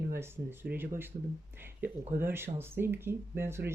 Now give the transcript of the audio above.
Üniversitesi'nde sürece başladım. Ve o kadar şanslıyım ki ben sürece